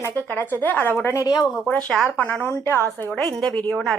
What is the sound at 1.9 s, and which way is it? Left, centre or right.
Speech, centre.